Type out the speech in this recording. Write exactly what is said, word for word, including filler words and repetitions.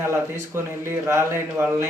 అలా తీసుకొని వెళ్ళి రాలేని వాళ్ళని.